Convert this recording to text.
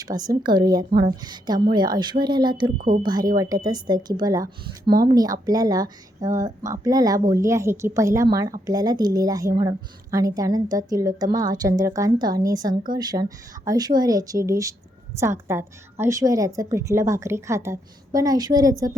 पासून करूयात म्हणून. त्यामुळे ऐश्वर्याला तर खूप भारी वाटत असतं की मला मॉमनी आपल्याला बोलली आहे की पहिला मान आपल्याला दिलेला आहे म्हणून. आणि त्यानंतर तिलोत्तमा, चंद्रकांत आणि संकर्षण ऐश्वर्याची डिश चाखतात, ऐश्वर्याचं पिठलं भाकरी खातात. पण ऐश्वर्याचं.